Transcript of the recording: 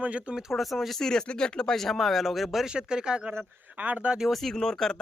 म्हणजे तुम्ही थोडंसं म्हणजे सिरियसली घेतलं पाहिजे ह्या माव्याला वगैरे. बरेच शेतकरी काय करतात, 8-10 दिवस इग्नोर करतात.